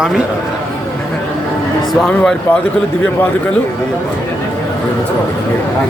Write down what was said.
స్వామివారి పాదుకలు, దివ్య పాదుకలు.